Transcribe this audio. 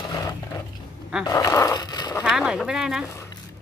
อ่ะ ช้าหน่อยก็ไม่ได้นะ